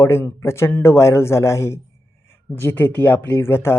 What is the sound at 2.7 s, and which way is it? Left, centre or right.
Speech, left.